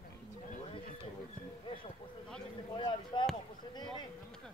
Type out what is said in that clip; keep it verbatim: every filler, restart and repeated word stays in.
Pešo, po sredini se pojavi, tamo, po sredini.